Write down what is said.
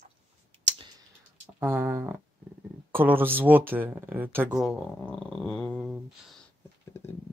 Kolor złoty tego.